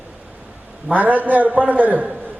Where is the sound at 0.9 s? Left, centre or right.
Right.